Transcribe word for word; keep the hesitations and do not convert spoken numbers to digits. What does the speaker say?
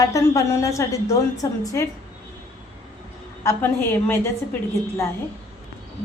वाटण बनवण्यासाठी दोन चमचे आपण हे मैद्याचं पीठ घेतलं आहे.